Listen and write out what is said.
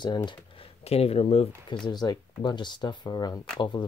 And can't even remove it because there's like a bunch of stuff around all over the